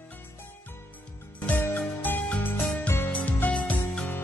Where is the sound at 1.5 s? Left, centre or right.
Left.